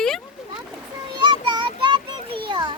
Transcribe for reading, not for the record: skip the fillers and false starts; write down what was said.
Bak suya da gidiyor.